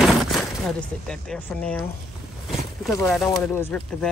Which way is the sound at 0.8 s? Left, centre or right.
Centre.